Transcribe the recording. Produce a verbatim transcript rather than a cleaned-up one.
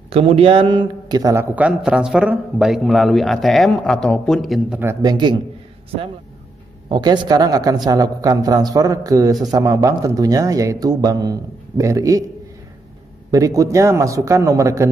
Kemudian kita lakukan transfer baik melalui A T M ataupun internet banking. Oke, sekarang akan saya lakukan transfer ke sesama bank tentunya, yaitu Bank B R I. Berikutnya masukkan nomor rekening.